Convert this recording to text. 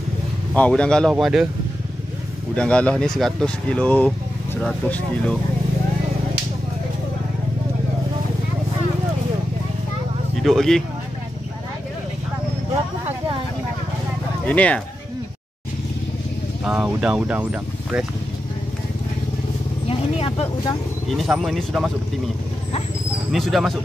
Ah, udang galah pun ada. Udang galah ni 100 kilo. 100 kilo. Hidup lagi. Berapa harga ini? Ini ah. Ah, udang. Fresh. Yang ini apa udang? Ini sama, ni sudah masuk peti ni. Hah? Ni sudah masuk.